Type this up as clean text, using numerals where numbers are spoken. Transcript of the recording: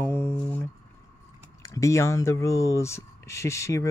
Beyond the Rules, Shishiro